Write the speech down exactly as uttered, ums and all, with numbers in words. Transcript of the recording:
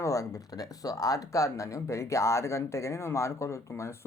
ಆಗಿಬಿಡ್ತದೆ. ಸೊ ಆದ ಕಾರಣ ನೀವು ಬೆಳಿಗ್ಗೆ ಆರು ಗಂಟೆಗೆ ನೀವು ಮಾಡ್ಕೊಳ್ಳೋದು ತುಂಬಾ.